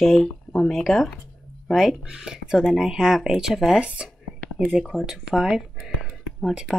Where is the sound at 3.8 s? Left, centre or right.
Right.